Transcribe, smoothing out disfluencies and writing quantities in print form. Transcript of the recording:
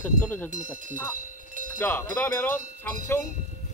떨어졌는 것 같은데. 자, 그 다음에는 3층.